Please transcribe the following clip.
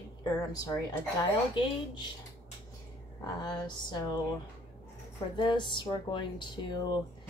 or I'm sorry, a dial gauge. So for this, we're going to